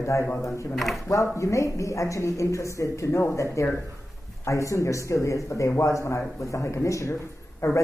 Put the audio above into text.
Dialogue on human rights. Well, you may be actually interested to know that there, I assume there still is, but there was when I was the High Commissioner, a